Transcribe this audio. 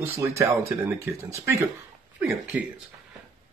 Talented in the kitchen. Speaking of kids,